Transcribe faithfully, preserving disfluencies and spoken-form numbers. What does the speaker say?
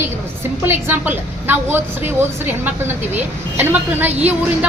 ಈಗ simple example, ನಾವು ಓದಿಸ್ರಿ ಓದಿಸ್ರಿ ಹೆಣ್ಮಕ್ಳನ್ನ ಅಂತೀವಿ. ಹೆಣ್ಮಕ್ಳನ್ನ ಈ ಊರಿಂದ.